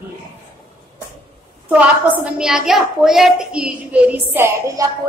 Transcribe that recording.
तो आपको समझ में आ गया, poet is very sad या।